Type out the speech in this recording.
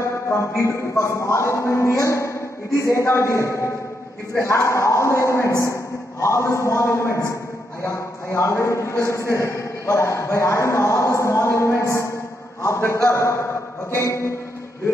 From P to P, for small element dl, it is A dot dl. If you add all the elements, all the small elements, I already previously said, but by adding all the small elements of the curve, okay, we